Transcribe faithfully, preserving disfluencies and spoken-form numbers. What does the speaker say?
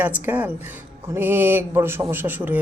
আজকাল অনেক বড় সমস্যা শুরু।